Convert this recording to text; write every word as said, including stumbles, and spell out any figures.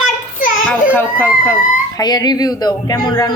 খাও খাও খাও খাও, খাইয়া রিভিউ দাও কেমন রান্না।